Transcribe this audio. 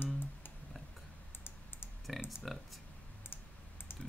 Like change that to